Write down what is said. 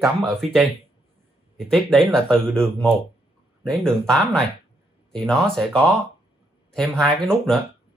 Cắm ở phía trên. Thì tiếp đến là từ đường 1 đến đường 8 này thì nó sẽ có thêm hai cái nút nữa.